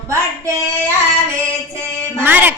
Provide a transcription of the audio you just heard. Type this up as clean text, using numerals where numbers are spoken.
Birthday આવે છે. મારા.